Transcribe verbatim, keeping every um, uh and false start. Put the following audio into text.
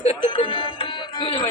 શું છે ભાઈ?